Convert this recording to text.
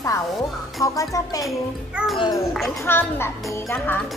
เสาเขาก็จะเป็นถ้ำแบบนี้นะคะ